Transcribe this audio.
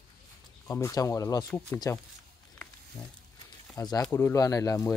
Con bên trong gọi là loa súp bên trong. Đấy. Giá của đôi loa này là 10.